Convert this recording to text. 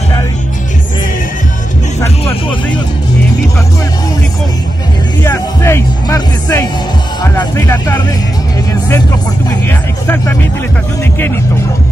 Un saludo a todos ellos y invito a todo el público el día 6, martes 6, a las 6 de la tarde, en el Centro Portugués, exactamente en la estación de Kennington.